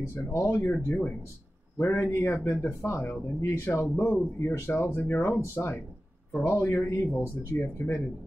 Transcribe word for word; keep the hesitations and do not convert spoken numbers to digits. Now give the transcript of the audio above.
And all your doings, wherein ye have been defiled, and ye shall loathe yourselves in your own sight for all your evils that ye have committed.